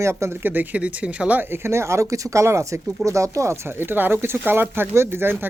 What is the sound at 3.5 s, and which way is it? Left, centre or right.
Speech, right.